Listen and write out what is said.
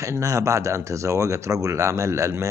إنها بعد أن تزوجت رجل الأعمال الألماني.